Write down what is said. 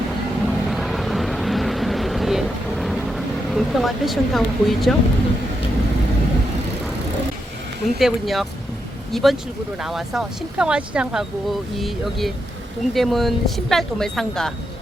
뒤에 동평화 패션타운 보이죠? 동대문역 2번 출구로 나와서 신평화시장하고 이 여기 동대문 신발 도매 상가.